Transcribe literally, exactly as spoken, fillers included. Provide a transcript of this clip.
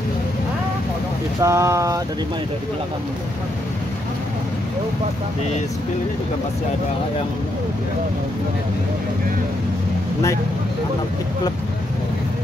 Kita dari mana? Dari belakang. Di spill ini juga masih ada yang naik Antarctic Club.